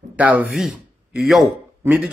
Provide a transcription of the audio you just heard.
Ta vie, yow mi di.